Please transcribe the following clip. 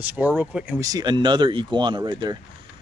Score real quick, and we see another iguana right there.